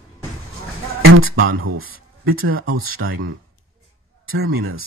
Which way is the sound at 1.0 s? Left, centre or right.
Right.